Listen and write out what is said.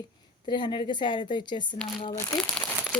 300కి శారీతో ఇచ్చేస్తున్నాం కాబట్టి.